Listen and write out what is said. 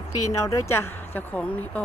ปีนเอาเด้อจ้ะเจ้าของนี่โอ้